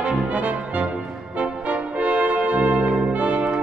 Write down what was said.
(no speech)